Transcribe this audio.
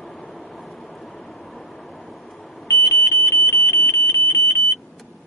(no speech)